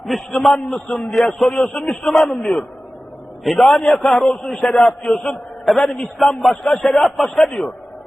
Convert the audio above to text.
Müslüman mısın diye soruyorsun, Müslümanım diyor. E daha niye kahrolsun şeriat diyorsun? Efendim İslam başka, şeriat başka diyor.